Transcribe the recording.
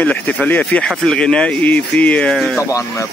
الاحتفالية في حفل غنائي في طبعا.